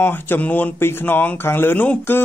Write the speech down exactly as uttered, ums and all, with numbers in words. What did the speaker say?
ចំនួនពីរខ្នងខាងលើនោះគឺ